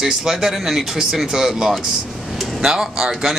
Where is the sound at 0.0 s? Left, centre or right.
Centre.